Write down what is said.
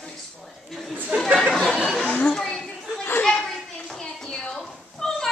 Explain. I'm sure you can explain everything, can't you? Oh my.